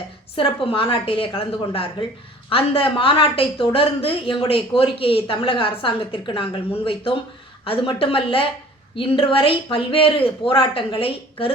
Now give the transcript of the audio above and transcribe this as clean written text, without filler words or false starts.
சிறப்பு மாநாட்டிலே கலந்து கொண்டார்கள். அந்த மாநாட்டை தொடர்ந்து எங்களுடைய கோரிக்கையை தமிழக அரசாங்கத்திற்கு நாங்கள் முன்வைத்தோம். அது மட்டுமல்ல, இன்று வரை பல்வேறு போராட்டங்களை